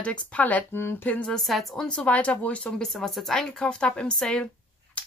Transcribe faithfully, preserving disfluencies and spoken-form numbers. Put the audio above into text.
Paletten, Pinselsets und so weiter, wo ich so ein bisschen was jetzt eingekauft habe im Sale.